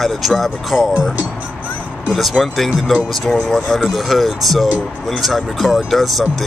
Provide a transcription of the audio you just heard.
How to drive a car, but it's one thing to know what's going on under the hood. So anytime your car does something,